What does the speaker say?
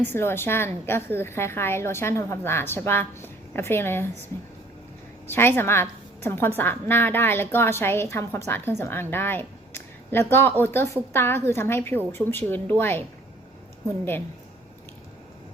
โลชั่นก็คือคล้ายๆโลชั่นทำความสะอาดใช่ปะแล้วเพลงเลย ใช้สามารถทำความสะอาดหน้าได้ แล้วก็ใช้ทำความสะอาดเครื่องสำอางได้ แล้วก็ Återfuktar คือทำให้ผิวชุ่มชื้นด้วย Hunden.